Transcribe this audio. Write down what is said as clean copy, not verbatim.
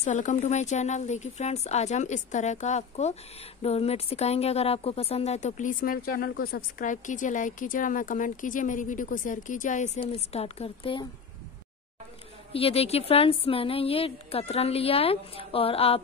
Welcome to my channel. देखिए friends, आज हम इस तरह का आपको डोरमेट सिखाएंगे। अगर आपको पसंद आए तो प्लीज़ मेरे चैनल को सब्सक्राइब कीजिए, लाइक कीजिए और हमें कमेंट कीजिए, मेरी वीडियो को शेयर कीजिए। इसे हम स्टार्ट करते हैं। ये देखिए फ्रेंड्स, मैंने ये कतरन लिया है और आप।